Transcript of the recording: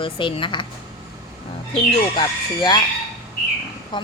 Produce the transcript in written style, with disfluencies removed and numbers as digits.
เปอร์เซ็นต์นะคะ ขึ้นอยู่กับเชื้อ พ่อ